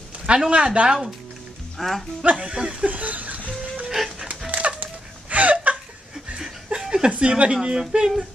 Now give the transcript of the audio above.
Ano nga daw? Ah, Nasira yung ngipin.